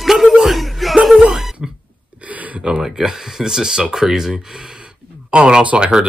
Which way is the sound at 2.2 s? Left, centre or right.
Right.